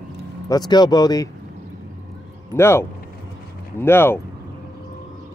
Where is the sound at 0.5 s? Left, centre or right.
Centre.